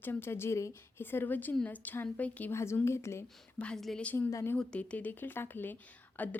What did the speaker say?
चमचा जिरे हे सर्व जिन्नस छानपैकी भाजून घेतले. भाजलेले शेंगदाणे होते ते देखील टाकले. अद्रक.